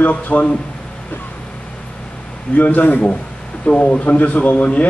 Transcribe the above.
전 위원장이고 또 전재숙 어머니의.